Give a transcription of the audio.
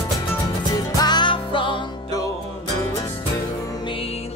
I said my front door looks to me.